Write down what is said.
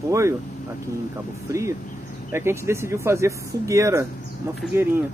Apoio aqui em Cabo Frio é que a gente decidiu fazer fogueira, uma fogueirinha.